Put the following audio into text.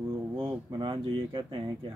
वो हुक्मरान जो ये कहते हैं कि।